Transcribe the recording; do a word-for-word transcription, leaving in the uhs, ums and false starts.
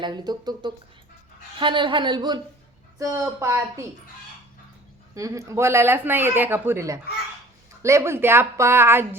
लागली. तुक तुक तुक, हानल हानल बोल. चपाती. हम्म, बोलायलाच नाही येत एका पुरीला. लय बोलते आप्पा आजी.